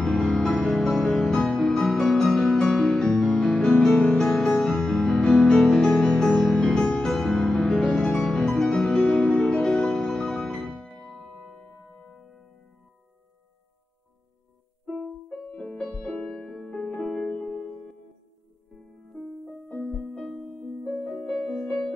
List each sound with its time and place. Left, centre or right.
0.0 s music: centre
11.9 s music: centre
15.2 s music: left
17.5 s music: left
18.7 s music: centre
20.4 s music: centre